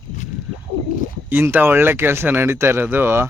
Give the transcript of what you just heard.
ಇಂಥ ಒಳ್ಳೆ ಕೆಲಸ ನಡೀತಾ ಇರೋದು.